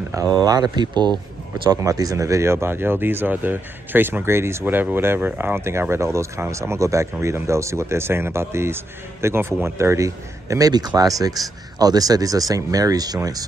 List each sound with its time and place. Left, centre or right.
0.4 s speech: centre